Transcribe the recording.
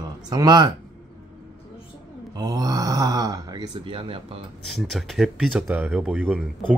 상만. 와, 알겠어. 미안해 아빠가. 진짜 개삐졌다 여보. 이거는.